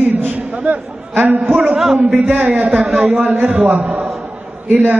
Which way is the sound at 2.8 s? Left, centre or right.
Right.